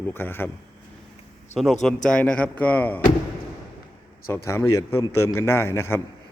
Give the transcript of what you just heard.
ลูกค้าครับ สนอกสนใจนะครับก็ สอบถามรายละเอียดเพิ่มเติมกันได้นะครับ